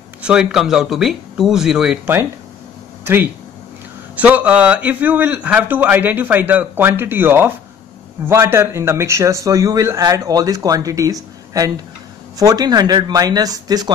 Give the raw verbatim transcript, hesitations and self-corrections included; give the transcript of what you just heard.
So it comes out to be two zero eight point three. So, uh, if you will have to identify the quantity of water in the mixture, so you will add all these quantities, and fourteen hundred minus this quantity.